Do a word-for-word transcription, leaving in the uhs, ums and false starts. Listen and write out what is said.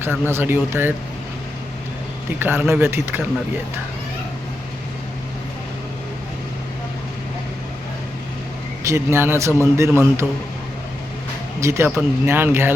कारणासाठी होत आहेत ती कारणं व्यथित करणारी आहेत. जे ज्ञानाचं मंदिर म्हणतो, जिथे आपण ज्ञान घ्यायला.